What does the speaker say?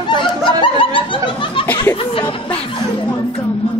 So bad.